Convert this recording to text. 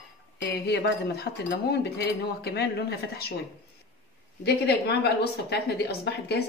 هي بعد ما تحط الليمون بتهيألي ان هو كمان لونها فتح شوية. ده كده يا جماعة بقى الوصفة بتاعتنا دي أصبحت جاهزة.